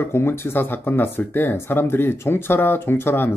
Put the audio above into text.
고문치사 사건 났을 때 사람들이 종철아 종철아 하면서.